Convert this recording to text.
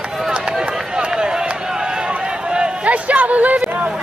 Nice job, Olivia!